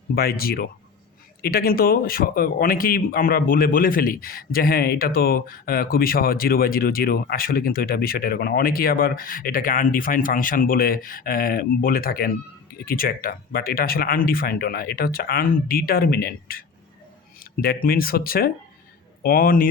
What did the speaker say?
By zero. এটা কিন্তু অনেকেই আমরা বলে বলে ফেলি যে হ্যাঁ, এটা তো খুবই সহজ, 0 by 0 0। আসলে কিন্তু এটা বিষয়টা এরকম না। অনেকেই আবার এটাকে আনডিফাইন্ড ফাংশন বলে বলে থাকেন কিছু একটা, বাট এটা আসলে আনডিফাইন্ডও না, এটা হচ্ছে আনডিটারমিনেন্ট। That means হচ্ছে।